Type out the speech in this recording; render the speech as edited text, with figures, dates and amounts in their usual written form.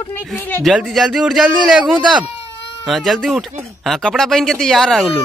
जल्दी जल्दी उठ, जल्दी लेगहूँ तब। हाँ, जल्दी उठ। हाँ, कपड़ा पहन के तैयार रह।